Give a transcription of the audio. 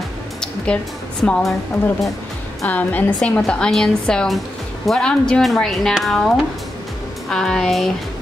Get smaller a little bit. And the same with the onions. So what I'm doing right now, I